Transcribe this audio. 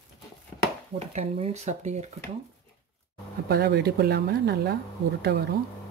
ஒரு 10 மினிட்ஸ் அப்படியே இருக்கட்டும். அப்போ தான் வெடிப்பு இல்லாமல் நல்லா உருட்டை வரும்.